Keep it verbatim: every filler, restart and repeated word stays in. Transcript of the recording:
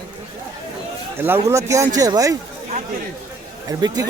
লাউগুলো কে আনছে ভাই? আর বিক্রি?